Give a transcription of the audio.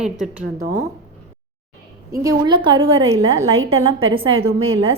எடுத்துகிட்டு இருந்தோம். இங்கே உள்ள கருவறையில் லைட்டெல்லாம் பெருசாக எதுவுமே இல்லை.